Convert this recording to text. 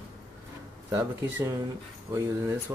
The application we're using this